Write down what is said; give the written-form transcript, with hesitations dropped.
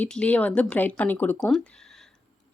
வீட்லேயே வந்து பிரைட் பண்ணி கொடுக்கும்.